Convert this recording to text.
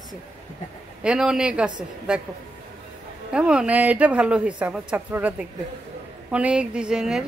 এখানে অনেক আছে, দেখো কেমন। হ্যাঁ, এটা ভালো হয়েছে, আমার ছাত্ররা দেখবে অনেক ডিজাইনের।